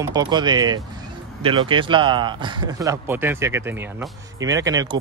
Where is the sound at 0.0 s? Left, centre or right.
Centre.